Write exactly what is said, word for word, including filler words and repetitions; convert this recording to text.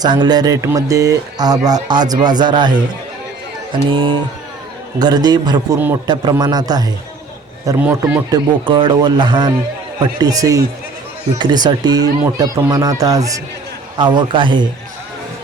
चांगल्या रेटमध्ये आ बा आज बाजार आहे आणि गर्दी भरपूर मोठ्या प्रमाणात आहे. तर मोठमोठे बोकड व लहान पट्टीसहित विक्रीसाठी मोठ्या प्रमाणात आज आवक आहे.